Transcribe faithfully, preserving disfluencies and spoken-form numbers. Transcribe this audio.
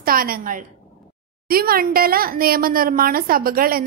സ്ഥാനങ്ങൾ. ദ്വിമണ്ഡല നിയമനിർമ്മാണ സഭകൾ.